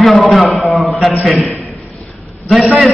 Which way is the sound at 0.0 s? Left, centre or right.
Centre.